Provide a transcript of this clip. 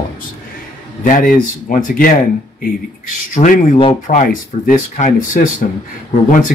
That is, once again, an extremely low price for this kind of system, where once